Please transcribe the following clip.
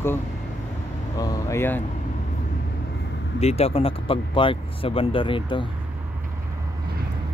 Ko. Oh, ayan. Dito ako nakapag-park sa banda rito.